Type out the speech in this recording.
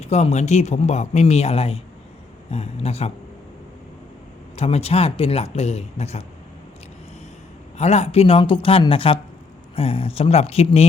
ก็เหมือนที่ผมบอกไม่มีอะไร นะครับ ธรรมชาติเป็นหลักเลยนะครับ เอาละพี่น้องทุกท่านนะครับ สำหรับคลิปนี้